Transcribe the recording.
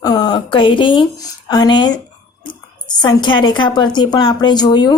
કરી અને સંખ્યા રેખા પરથી પણ આપણે જોયું.